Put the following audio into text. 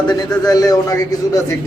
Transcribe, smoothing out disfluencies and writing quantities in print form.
নিতে চাইলে ওনাকে কিছুটা।